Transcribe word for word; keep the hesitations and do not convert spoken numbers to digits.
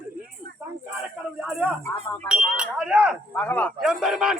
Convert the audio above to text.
சங்கார கடவுள் யாரு? ஆமா, பகவான். யாரு? பகவான். எம்பெருமான்.